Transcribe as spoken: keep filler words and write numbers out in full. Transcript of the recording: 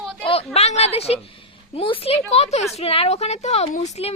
ও বাংলাদেশি মুসলিম কত স্টুডেন্ট, আর ওখানে তো মুসলিম।